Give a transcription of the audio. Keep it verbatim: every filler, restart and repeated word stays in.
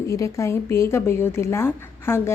ಹೀರೆಕಾಯಿ ಬೇಗ ಬೇಯೋದಿಲ್ಲ, ಹಾಗಾಗಿ.